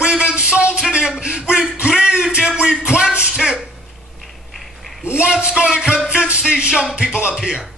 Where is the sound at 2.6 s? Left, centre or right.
Right.